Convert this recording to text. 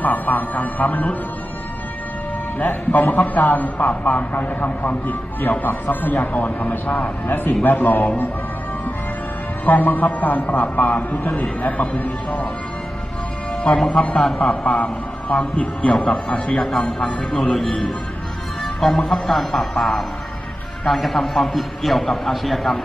ปราบปรามการค้ามนุษย์ และกองบังคับการปราบปรามการกระทำความผิดเกี่ยวกับทรัพยากรธรรมชาติและสิ่งแวดล้อม กองบังคับการปราบปรามทุจริตและประพฤติมิชอบ กองบังคับการปราบปรามความผิดเกี่ยวกับอาชญากรรมทางเทคโนโลยี กองบังคับการปราบปรามการกระทำความผิดเกี่ยวกับอาชญากรรม